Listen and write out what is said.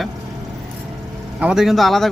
আমাদের কিন্তু আলাদা।